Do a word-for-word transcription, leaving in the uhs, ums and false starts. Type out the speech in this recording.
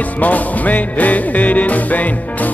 More made in Spain.